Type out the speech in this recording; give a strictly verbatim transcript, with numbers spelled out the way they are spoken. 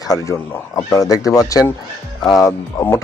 দেখার জন্য। আপনারা দেখতে পাচ্ছেন।